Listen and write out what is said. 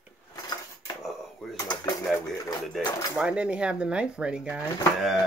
Where's my big knife we had the other day? Why didn't he have the knife ready, guys?